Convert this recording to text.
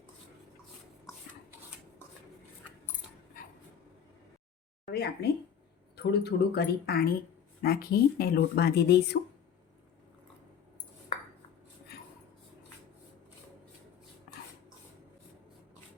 હવે આપણે થોડું થોડું કરી પાણી નાખીને લોટ બાંધી દઈશું.